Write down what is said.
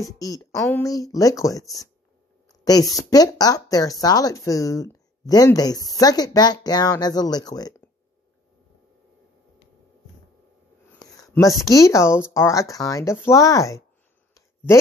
Eat only liquids. They spit up their solid food, then they suck it back down as a liquid. Mosquitoes are a kind of fly. They